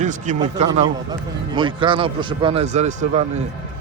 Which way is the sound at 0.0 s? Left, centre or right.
Centre.